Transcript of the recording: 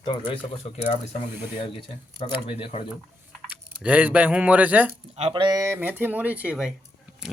તમે જોઈ શકો છો કે આપણી સામગ્રી બધી આવી ગઈ છે. પ્રકાશભાઈ, દેખાડજો. જયેશભાઈ, શું મોરે છે? આપણે મેથી મોરી છે ભાઈ.